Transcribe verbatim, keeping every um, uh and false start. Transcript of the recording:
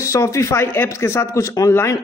Shopify apps के साथ कुछ ऑनलाइन।